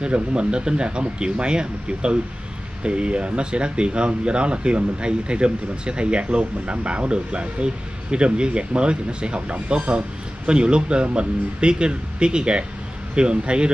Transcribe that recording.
Cái rum của mình nó tính ra khoảng 1 triệu mấy á, 1,4 triệu thì nó sẽ đắt tiền hơn. Do đó là khi mà mình thay thay rum thì mình sẽ thay gạt luôn, mình đảm bảo được là cái rum với gạt mới thì nó sẽ hoạt động tốt hơn. Có nhiều lúc mình tiếc cái gạt, khi mà mình thay cái.